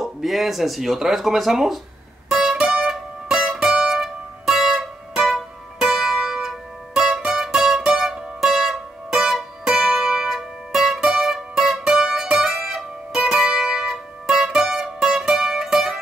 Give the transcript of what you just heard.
Bien sencillo. Otra vez comenzamos.